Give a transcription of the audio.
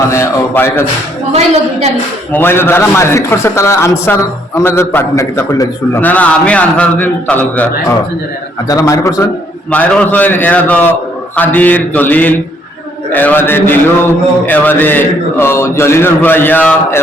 মানে ও বাড়িতে মোবাইল যারা মারপিট করছে তারা আনসার আমাদের পার্টি নাকি তা করলে শুনলাম। না না, আমি আনসারউদ্দিন তালুকদার। ও, আর যারা মায়ের করছেন? মায়ের হোসেন এরা তো কাদির, জলিল, এবারে দিলু, এবারে জলিলের ইয়া।